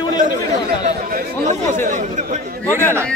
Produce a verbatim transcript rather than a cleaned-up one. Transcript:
ഒന്ന് പോസ് ചെയ്തേ. ഓക്കെ അല്ലേ?